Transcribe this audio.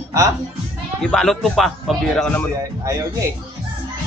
Ha? Ibalot ko pa. Pambira ka naman. Ayaw niya eh.